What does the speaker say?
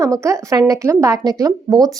നമുക്ക് front നെക്കിലും back നെക്കിലും both.